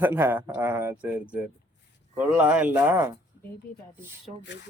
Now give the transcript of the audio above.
ஆ, சரி சரி, கொள்ளலாம் எல்லாம். Baby radish, so baby.